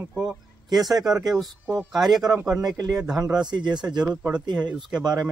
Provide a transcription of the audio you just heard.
को कैसे करके उसको कार्यक्रम करने के लिए धनराशि जैसे जरूरत पड़ती है उसके बारे में।